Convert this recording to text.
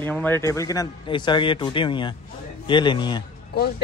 हमारे टेबल की ना इस तरह की ये टूटी हुई हैं, ये लेनी है। कौन?